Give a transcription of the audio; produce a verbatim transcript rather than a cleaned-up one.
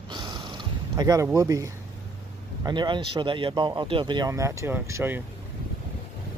I got a Woobie. I never, I didn't show that yet, but I'll, I'll do a video on that too. I'll show you.